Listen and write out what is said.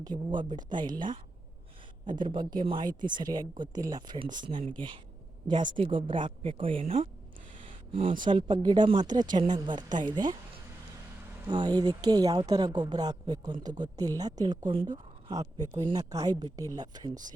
ಹೂವು ಬಿಡ್ತಾಯಿಲ್ಲ. ಅದ್ರ ಬಗ್ಗೆ ಮಾಹಿತಿ ಸರಿಯಾಗಿ ಗೊತ್ತಿಲ್ಲ ಫ್ರೆಂಡ್ಸ್ ನನಗೆ. ಜಾಸ್ತಿ ಗೊಬ್ಬರ ಹಾಕಬೇಕೋ ಏನೋ. ಸ್ವಲ್ಪ ಗಿಡ ಮಾತ್ರ ಚೆನ್ನಾಗಿ ಬರ್ತಾಯಿದೆ. ಇದಕ್ಕೆ ಯಾವ ಥರ ಗೊಬ್ಬರ ಹಾಕಬೇಕು ಅಂತ ಗೊತ್ತಿಲ್ಲ, ತಿಳ್ಕೊಂಡು ಹಾಕಬೇಕು. ಇನ್ನೂ ಕಾಯಿ ಬಿಟ್ಟಿಲ್ಲ ಫ್ರೆಂಡ್ಸ್.